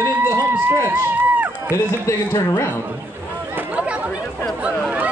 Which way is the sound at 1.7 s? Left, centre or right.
Left.